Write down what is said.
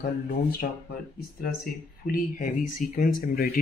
का long stuff पर इस तरह से fully heavy sequence embroidery.